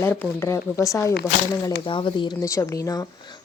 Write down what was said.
போன்ற விவசாய உபகரணங்கள் ஏதாவது இருந்துச்சு அப்படின்னா.